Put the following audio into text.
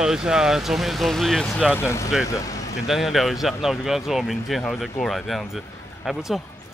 聊一下周边周日夜市啊等之类的，简单先聊一下。那我就跟他说，我明天还会再过来，这样子还不错。